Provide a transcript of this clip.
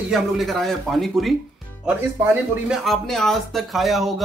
ये हम लोग लेकर आए हैं पानी पूरी, और इस पानी पूरी में आपने आज तक खाया होगा।